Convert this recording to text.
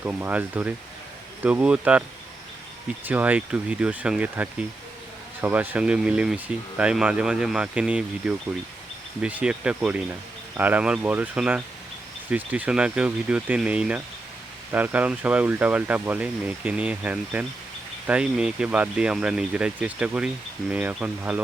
মাছ ধরে, তবুও তার ইচ্ছে হয় একটু ভিডিওর সঙ্গে থাকি, সবার সঙ্গে মিলেমিশি, তাই মাঝে মাঝে মাকে নিয়ে ভিডিও করি, বেশি একটা করি না। আর আমার বড় সোনা সৃষ্টি সোনাকেও ভিডিওতে নেই না, তার কারণ সবাই উল্টাপাল্টা বলে মেয়েকে নিয়ে হ্যান ত্যান, তাই মেয়েকে বাদ দিয়ে আমরা নিজেরাই চেষ্টা করি। মেয়ে এখন ভালো।